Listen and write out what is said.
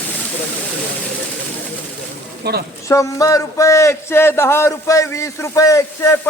100 रुपये, 110 रुपये, 20 रुपये, 100.